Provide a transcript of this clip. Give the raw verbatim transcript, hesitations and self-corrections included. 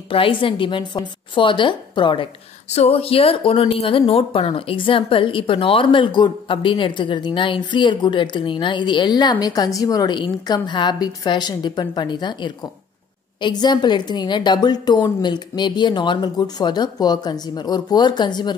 Price and demand for the product. So here ஒன்று நீங்கள் வந்து நோட் பண்ணணும். எக்ஸாம்பிள், இப்போ நார்மல் குட் அப்படின்னு எடுத்துக்கிட்டீங்கன்னா, இன்ஃபீரியர் குட் எடுத்துக்கிட்டீங்கன்னா, இது எல்லாமே கன்சியூமரோட income, habit, fashion depend பண்ணி தான் இருக்கும். எக்ஸாம்பிள் எடுத்துக்கிட்டீங்கன்னா, double tone milk may be a normal good for the poor consumer. ஒரு புவர் கன்சியூமர்.